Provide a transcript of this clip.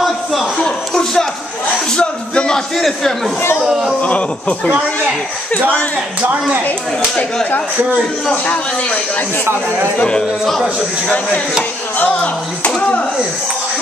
Who sucks? Who sucks? The Martinez family. Oh. Garnett. Garnett. Garnett. You saw that, right? No pressure, but you gotta make it. Oh, you fucking missed.